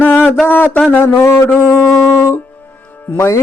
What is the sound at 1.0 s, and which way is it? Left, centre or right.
Mantra, left.